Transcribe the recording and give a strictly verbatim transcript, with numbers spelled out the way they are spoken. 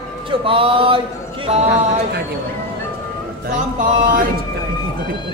笑拜，起拜，三拜。